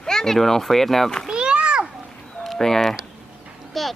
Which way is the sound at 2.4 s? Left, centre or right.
Centre.